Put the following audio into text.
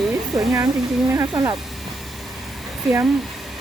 สวยงามจริงๆนะคะสำหรับ เฟียม